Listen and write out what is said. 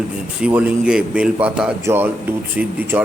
শিবলিঙ্গে বেলপাতা, জল, দুধ সিদ্ধি।